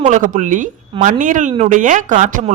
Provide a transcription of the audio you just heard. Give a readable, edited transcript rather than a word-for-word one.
மூலக புள்ளி மண்ணீரலினுடைய காற்று.